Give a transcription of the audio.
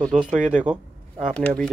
तो दोस्तों ये देखो, आपने अभी।